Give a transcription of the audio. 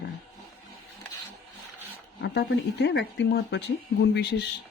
आता आपण इथे व्यक्तिमत्वाचे गुणविशेष.